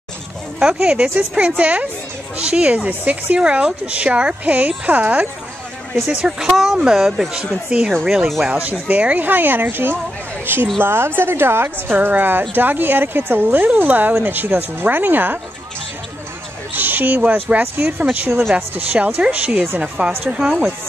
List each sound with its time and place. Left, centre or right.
0.6 s a woman's voice: centre; by 3.3 s right
3.3 s a woman's voice: centre
6.0 s speech: centre
6.5 s a woman's voice: centre; by 15.3 s right
16.7 s a woman's voice: right